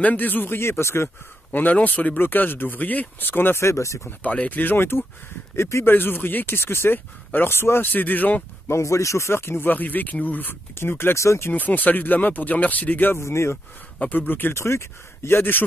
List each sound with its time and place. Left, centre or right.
0.0 s speech: left
1.5 s speech: left
3.6 s speech: left
4.2 s speech: left
5.6 s speech: left
5.9 s speech: left
8.6 s speech: left
11.1 s speech: left
11.5 s speech: left
13.2 s speech: left
13.9 s speech: left
14.5 s speech: left